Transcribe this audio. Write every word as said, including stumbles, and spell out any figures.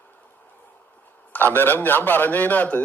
അന്നേരം ഞാൻ പറഞ്ഞതിനകത്ത്.